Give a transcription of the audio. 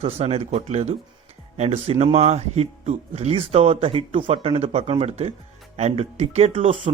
అనేది కొట్టలేదు. And cinema hit release తర్వాత హిట్ ఫట్ అనేది పక్కన పెడితే అండ్ టికెట్లో.